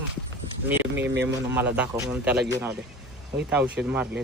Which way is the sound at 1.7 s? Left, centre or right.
Centre.